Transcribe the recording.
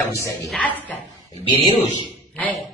عليه. العسكر. ال béret rouge. هاي.